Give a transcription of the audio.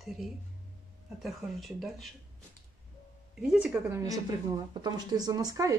3. Отхожу чуть дальше. Видите, как она у меня запрыгнула? Потому что из-за носка я